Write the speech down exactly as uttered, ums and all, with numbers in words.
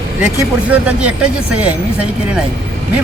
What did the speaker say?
लेखी प्रोसिजर त्यांची एकट्याची सही आहे, मी सही केली नाही. मी.